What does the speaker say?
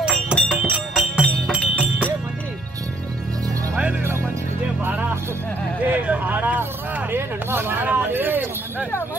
மந்திரி. வாடா வாடா, அடே நண்பா வாடா.